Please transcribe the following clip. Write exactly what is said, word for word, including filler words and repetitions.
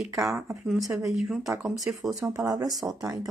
Ficar, a pronúncia vai juntar como se fosse uma palavra só, tá? Então,